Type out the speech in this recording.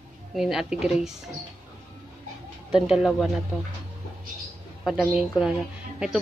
Ni Ate Grace. Itong dalawa na to. Padamihin ko na. May.